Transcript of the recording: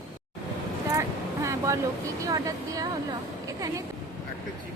হ্যাঁ বলো, কী কী অর্ডার দেওয়া হলো এখানে? একটা।